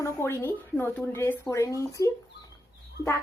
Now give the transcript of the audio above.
করিনি, নতুন ড্রেস পরে নিয়েছি।